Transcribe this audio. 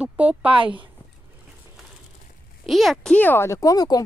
Popeye. E aqui, olha, como eu